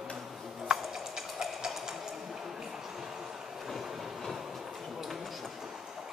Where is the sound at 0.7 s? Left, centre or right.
Centre.